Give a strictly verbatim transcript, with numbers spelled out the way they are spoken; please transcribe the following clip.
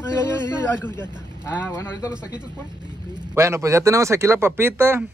Ay, ay, ay, ay, ya está. Ah, bueno, ahorita los taquitos, pues. Bueno, pues ya tenemos aquí la papita.